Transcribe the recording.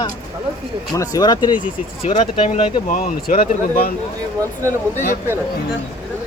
మన శివరాత్రి టైంలో అయితే బాగుంది. శివరాత్రికి బాగుంది. 3 మంత్స్ నేను ముందే చెప్పాను.